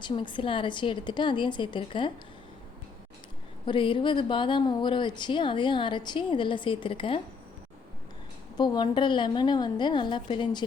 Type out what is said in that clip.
மிக்சியில் அரைச்சி எடுத்துகிட்டு அதையும் சேர்த்துருக்கேன். ஒரு 20 பாதாம் ஊற வச்சு அதையும் அரைச்சி இதில் சேர்த்துருக்கேன். இப்போது 1.5 லெமனை வந்து நல்லா பிழிஞ்சு.